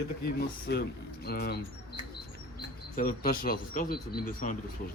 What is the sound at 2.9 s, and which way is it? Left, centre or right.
Speech, left.